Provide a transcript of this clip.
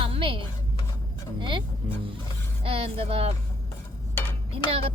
അമ്മേ എന്താ ഇതിനകത്ത്.